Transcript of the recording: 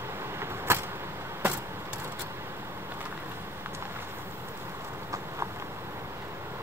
(no speech)